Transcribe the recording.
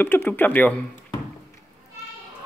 จุ๊บจุ๊บจุ๊บจับเดียว